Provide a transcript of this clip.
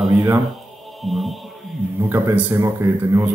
Vida. Nunca pensemos que tenemos